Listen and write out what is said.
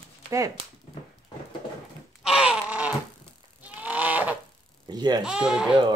Babe. Yeah, it's gonna go.